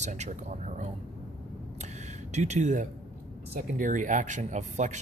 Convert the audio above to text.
Centric on her own. Due to the secondary action of flexion.